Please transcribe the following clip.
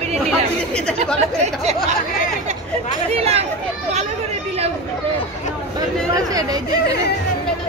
দিলাম, ভালো করে দিলাম।